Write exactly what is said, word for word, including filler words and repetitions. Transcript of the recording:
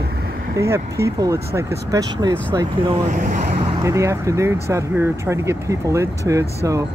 They have people, it's like, especially it's like, you know, in, in the afternoons out here trying to get people into it, so.